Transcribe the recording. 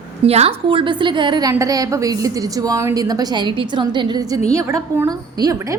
ഞാൻ സ്കൂൾ ബസ്സിൽ കയറി 2:30 ആയപ്പോൾ വീട്ടിൽ തിരിച്ചു പോകാൻ വേണ്ടി ഇരുന്നപ്പോൾ ഷൈനി ടീച്ചർ വന്നിട്ട് എന്റെ അടുത്ത് ചോദിച്ചു, നീ എവിടെ പോണു, നീ എവിടെ?